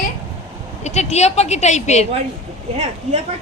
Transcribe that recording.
এটা টিয়া পাখি টাইপের। হ্যাঁ, টিয়া পাখি।